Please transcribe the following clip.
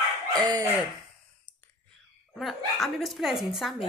Amei meus presentes, amei.